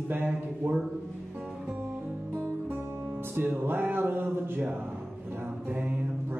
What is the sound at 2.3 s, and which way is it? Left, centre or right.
Music, right.